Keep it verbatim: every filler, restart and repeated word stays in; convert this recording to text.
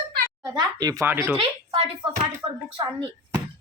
కదా. ఈ forty two. Three forty four forty four books అన్ని.